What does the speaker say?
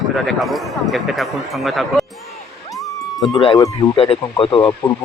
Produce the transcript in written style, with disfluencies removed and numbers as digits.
দেখাবো, দেখতে থাকুন, সঙ্গে থাকুন। বন্ধুরা, একবার ভিউটা দেখুন কত অপূর্ব।